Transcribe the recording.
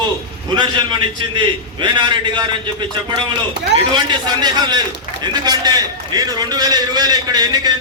పునర్జన్మనిచ్చింది వేనారెడ్డి గారు అని చెప్పి చెప్పడంలో ఎటువంటి సందేహం లేదు. ఎందుకంటే నేను 2020లో ఇక్కడ ఎన్నికైన